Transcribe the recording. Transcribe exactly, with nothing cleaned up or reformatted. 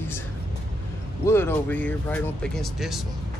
Wood over here, right up against this one.